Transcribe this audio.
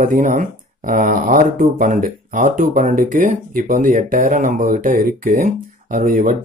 பார்த்தீங்கன்னா 6 to 12, 6 to 12க்கு இப்போ வந்து 8000 நம்ம கிட்ட இருக்குது. அதனுடைய வட்டி.